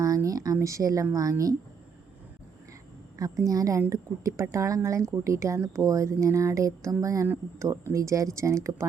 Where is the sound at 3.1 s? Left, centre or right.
Right.